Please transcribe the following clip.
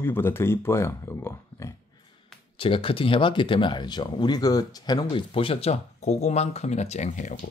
루비보다 더 이뻐요. 요거. 예. 제가 커팅 해봤기 때문에 알죠. 우리 그 해놓은 거 보셨죠? 그거만큼이나 쨍해요.